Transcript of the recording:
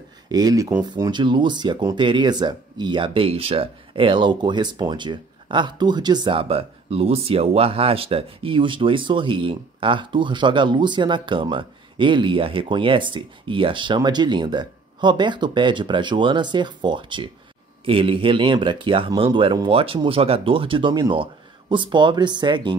Ele confunde Lúcia com Teresa e a beija. Ela o corresponde. Arthur desaba. Lúcia o arrasta e os dois sorriem. Arthur joga Lúcia na cama. Ele a reconhece e a chama de linda. Roberto pede para Joana ser forte. Ele relembra que Armando era um ótimo jogador de dominó. Os pobres seguem.